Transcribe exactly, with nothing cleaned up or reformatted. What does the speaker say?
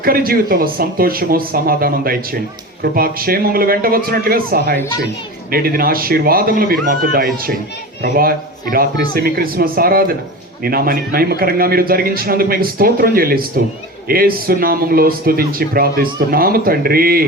ఒక్కరి జీవితంలో సంతోషము, సమాధానం దయచేయండి. కృపాక్షేమములు వెంట వచ్చినట్లుగా సహాయం చేయండి. నేటి దిన ఆశీర్వాదములు మీరు మాకు దయచేయండి. ప్రభా, ఈ రాత్రి సెమీ క్రిస్మస్ ఆరాధన నీ నామానికి మహిమకరంగా మీరు జరిగించినందుకు మీకు స్తోత్రం చెల్లిస్తూ, ఏసు నామంలో స్తుతించి ప్రార్థిస్తున్నాము తండ్రి.